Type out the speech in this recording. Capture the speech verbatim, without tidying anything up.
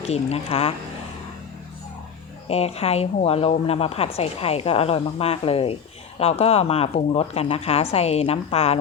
กินนะคะ แกไข่หัวลมนำมาผัดใส่ไข่ก็อร่อยมากๆเลย เราก็มาปรุงรสกันนะคะ ใส่น้ำปลา